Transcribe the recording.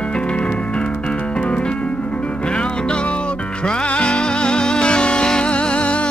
Hound dog cry.